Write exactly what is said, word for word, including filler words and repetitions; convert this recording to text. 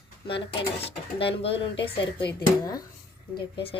మనకే నష్టం. దాని బదులు ఉంటే సరిపోయిద్ది కదా అని చెప్పేసి.